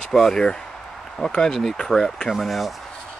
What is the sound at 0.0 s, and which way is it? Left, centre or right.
Speech, centre.